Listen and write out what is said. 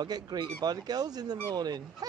I get greeted by the girls in the morning.